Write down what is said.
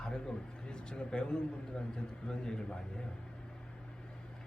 다르거든요. 그래서 제가 배우는 분들한테도 그런 얘기를 많이 해요.